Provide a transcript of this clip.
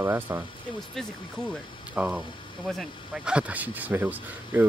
Last time. It was physically cooler. Oh. It wasn't like... I thought you just meant it was